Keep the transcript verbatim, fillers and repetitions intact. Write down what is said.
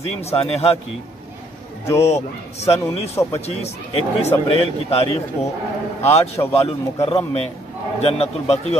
अज़ीम सानेहा की, जो सन उन्नीस सौ पच्चीस इक्कीस अप्रैल की तारीख़ को आठ शव्वालुल मुकर्रम में जन्नतुल बकी।